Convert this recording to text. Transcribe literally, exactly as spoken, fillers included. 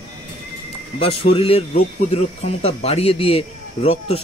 বা শরীরের রোগ প্রতিরোধ ক্ষমতা বাড়িয়ে দিয়ে রক্ত।